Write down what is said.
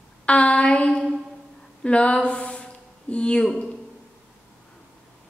I love you.